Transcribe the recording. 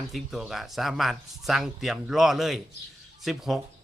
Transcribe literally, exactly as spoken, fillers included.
สิงโตก็สามารถสั่งเตรียมล่อเลย สิบหก